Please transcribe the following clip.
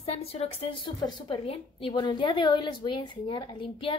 Están? Espero que estén súper, súper bien. Y bueno, el día de hoy les voy a enseñar a limpiar.